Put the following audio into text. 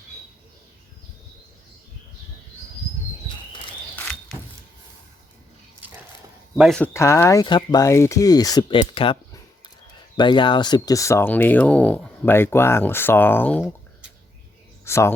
ใบสุดท้ายครับใบที่ 11 ครับ ใบยาว 10.2 นิ้ว ใบกว้าง 2